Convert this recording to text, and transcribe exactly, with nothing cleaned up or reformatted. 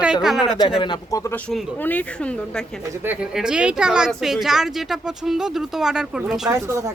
Colour আছে। দেখাবেন আপু কতটা সুন্দর, অনেক সুন্দর দেখেন। এই যে দেখেন, এটা যেটা লাগবে, যার যেটা পছন্দ দ্রুত অর্ডার করবেন। প্রাইস কত?